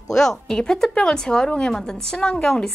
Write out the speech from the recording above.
고요. 이게 페트병을 재활용해 만든 친환경.